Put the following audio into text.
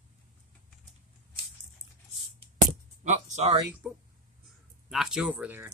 Oh, sorry. Boop. Knocked you over there.